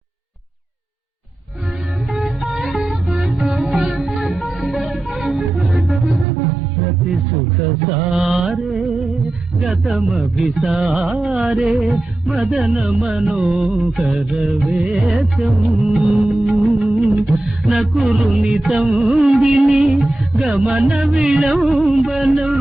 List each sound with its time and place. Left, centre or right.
2.0 s music: centre
7.6 s mantra: centre
9.6 s music: centre
17.2 s mantra: centre
18.9 s music: centre